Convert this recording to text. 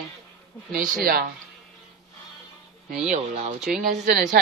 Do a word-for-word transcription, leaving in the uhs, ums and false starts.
没事啊，没有啦，我觉得应该是真的下。